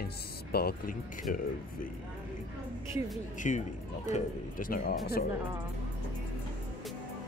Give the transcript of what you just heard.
And sparkling curvy. Cuvée. Cuvée, not curvy. There's no R, sorry. There's no R.